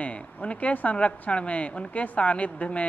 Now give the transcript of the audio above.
उनके संरक्षण में, उनके सानिध्य में।